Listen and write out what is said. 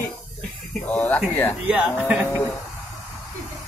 Oh, laki ya? Iya. Oh.